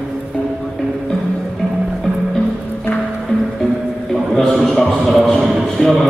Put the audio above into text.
Raskus 221 kilogrammaa.